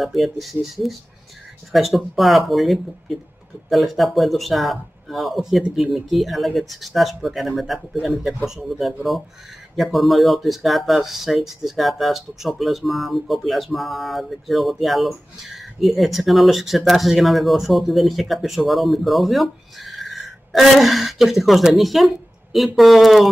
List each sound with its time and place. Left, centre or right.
0.0 s speech: centre